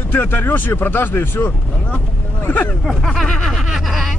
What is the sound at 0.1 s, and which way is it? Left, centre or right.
Speech, left.